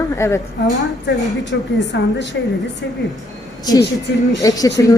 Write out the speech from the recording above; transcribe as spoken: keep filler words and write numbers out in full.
Evet. Ama tabii birçok insan da şeyle de seviyor. Çiğ. Ekşitilmiş. Ekşitilmiş.